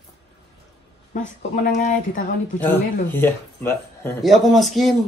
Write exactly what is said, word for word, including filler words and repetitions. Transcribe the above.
Mas, kok meneng ae, ditakoni bojone lho. Iya, Mbak. Ya apa, Mas Kim?